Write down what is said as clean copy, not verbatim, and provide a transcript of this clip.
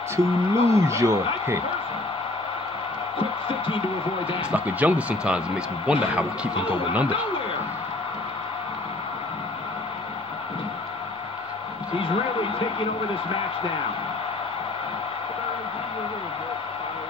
To lose your hair. Quick thinking to avoid that. It's like a jungle sometimes. It makes me wonder how I keep from going under. He's really taking over this match now.